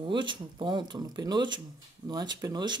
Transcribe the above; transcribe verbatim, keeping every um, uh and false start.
Último ponto, no penúltimo, no antepenúltimo.